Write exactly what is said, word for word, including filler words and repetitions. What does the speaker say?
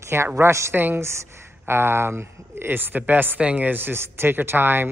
Can't rush things. Um, it's the best thing is just take your time.